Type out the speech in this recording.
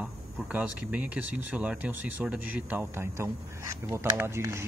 Por causa que bem aqui assim no celular tem o sensor da digital, tá? Então eu vou estar lá dirigindo.